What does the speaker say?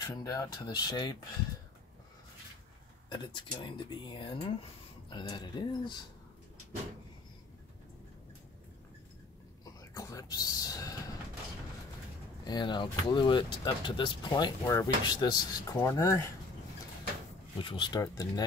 Trimmed out to the shape that it's going to be in, or that it is. My clips. And I'll glue it up to this point where I reach this corner, which will start the next.